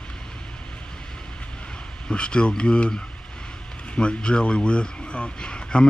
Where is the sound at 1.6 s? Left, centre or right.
Left.